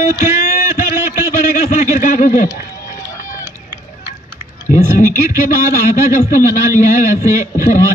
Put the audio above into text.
Catch और लौटना पड़ेगा साकिर काकू को। इस विकेट के बाद आधा जश्न मना लिया है वैसे फरहान।